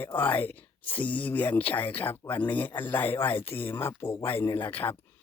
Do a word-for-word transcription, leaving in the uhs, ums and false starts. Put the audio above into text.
อ้อยสีเวียงชัยครับ วันนี้ไร่อ้อยสีมาปลูกไว้นี่แหละครับ